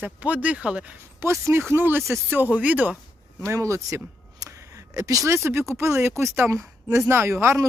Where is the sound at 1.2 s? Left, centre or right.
Right.